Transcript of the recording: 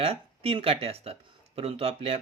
तीन काटे असतात, परंतु आपल्या.